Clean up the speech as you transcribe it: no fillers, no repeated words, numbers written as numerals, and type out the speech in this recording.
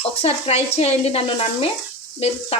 ఒకసారి ట్రై చేయండి నన్ను నమ్మి మీరు.